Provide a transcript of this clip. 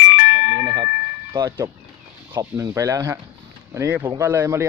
แบบนี้นะครับ ก็จบ ขอบหนึ่งไปแล้วนะฮะ วันนี้ผมก็เลยมาเรียน